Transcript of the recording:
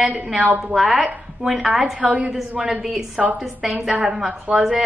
And now black. When I tell you this is one of the softest things I have in my closet,